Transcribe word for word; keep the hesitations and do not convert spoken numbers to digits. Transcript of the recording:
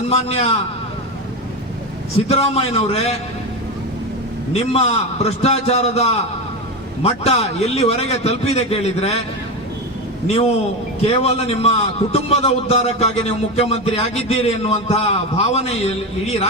ಸನ್ಮಾನ್ಯ ಸಿದ್ದರಾಮಯ್ಯನವರೇ, ನಿಮ್ಮ ಭ್ರಷ್ಟಾಚಾರದ ಮಟ್ಟ ಎಲ್ಲಿವರೆಗೆ ತಲುಪಿದೆ ಕೇಳಿದ್ರೆ, ನೀವು ಕೇವಲ ನಿಮ್ಮ ಕುಟುಂಬದ ಉದ್ಧಾರಕ್ಕಾಗಿ ನೀವು ಮುಖ್ಯಮಂತ್ರಿ ಆಗಿದ್ದೀರಿ ಎನ್ನುವಂತಹ ಭಾವನೆ ಇಡೀ.